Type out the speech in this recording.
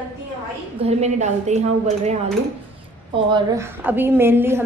घर में नहीं डालते। यहाँ उबल रहे हैं आलू। और अभी मेनली हम।